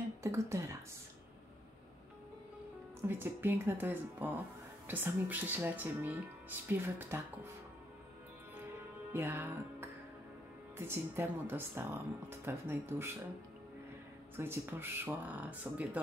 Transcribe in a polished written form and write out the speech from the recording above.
Tego teraz. Wiecie, piękne to jest, bo czasami przyślecie mi śpiewy ptaków. Jak tydzień temu dostałam od pewnej duszy. Słuchajcie, poszła sobie do